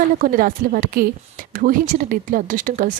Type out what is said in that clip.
అలా కొన్ని రాశుల వారికి ఊహించిన రీతిలో అదృష్టం కలిసి.